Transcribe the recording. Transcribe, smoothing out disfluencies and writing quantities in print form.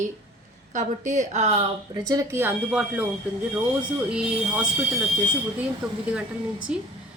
కాబట్టి ప్రజలకి అందుబాటులో ఉంటుంది. రోజు ఈ హాస్పిటల్ వచ్చేసి ఉదయం 9 గంటల నుంచి.